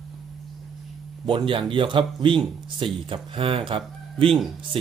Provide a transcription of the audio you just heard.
บนอย่างเดียวครับวิ่ง 4 กับ 5 ครับ วิ่ง